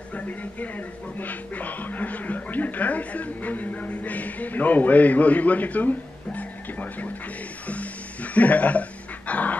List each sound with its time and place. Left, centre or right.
0.1 s speech: left
7.6 s music: left
9.3 s dog: left